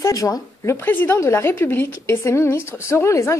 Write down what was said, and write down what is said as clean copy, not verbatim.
7 juin, le président de la République et ses ministres seront les invités.